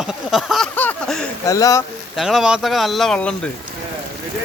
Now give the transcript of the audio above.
അല്ല, ഞങ്ങളെ ഭാഗത്തൊക്കെ നല്ല വെള്ളമുണ്ട്.